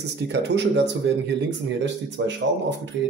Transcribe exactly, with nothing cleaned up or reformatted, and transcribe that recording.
Ist die Kartusche, dazu werden hier links und hier rechts die zwei Schrauben aufgedreht.